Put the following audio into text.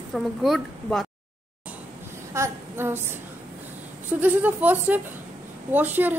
From a good bath. And so this is the first step. Wash your